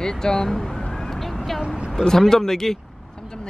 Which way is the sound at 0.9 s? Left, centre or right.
Centre.